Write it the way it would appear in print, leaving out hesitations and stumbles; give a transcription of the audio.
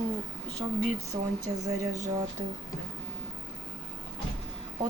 Щоб від сонця заряджати.